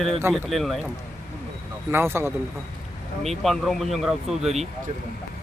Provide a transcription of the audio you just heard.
घेतलेलं नाही. नाव सांगा तुम्ही. मी पांडुरंग भुजंगराव चौधरी.